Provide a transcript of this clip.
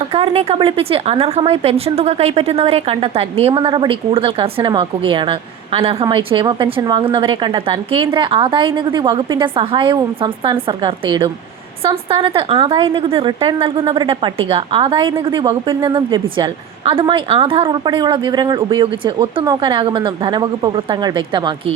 സർക്കാരിനെ കബളിപ്പിച്ച് അനർഹമായി പെൻഷൻ തുക കൈപ്പറ്റുന്നവരെ കണ്ടെത്താൻ നിയമ നടപടി കൂടുതൽ കർശനമാക്കുകയാണ്. അനർഹമായി ക്ഷേമ പെൻഷൻ വാങ്ങുന്നവരെ കണ്ടെത്താൻ കേന്ദ്ര ആദായനികുതി വകുപ്പിന്റെ സഹായവും സംസ്ഥാന സർക്കാർ തേടും. സംസ്ഥാനത്ത് ആദായനികുതി റിട്ടേൺ നൽകുന്നവരുടെ പട്ടിക ആദായനികുതി വകുപ്പിൽ നിന്നും ലഭിച്ചാൽ അതുമായി ആധാർ ഉൾപ്പെടെയുള്ള വിവരങ്ങൾ ഉപയോഗിച്ച് ഒത്തുനോക്കാനാകുമെന്നും ധനവകുപ്പ് വൃത്തങ്ങൾ വ്യക്തമാക്കി.